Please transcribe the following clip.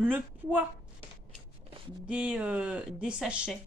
Le poids des sachets.